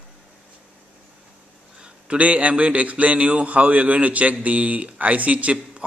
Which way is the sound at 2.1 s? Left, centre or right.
Right.